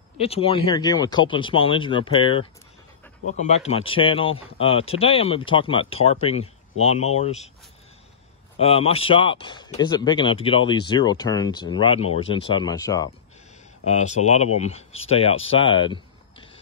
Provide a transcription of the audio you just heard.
It's Warren here again with Copeland Small Engine Repair. Welcome back to my channel. Today I'm going to be talking about tarping lawnmowers. My shop isn't big enough to get all these zero turns and ride mowers inside my shop. So a lot of them stay outside.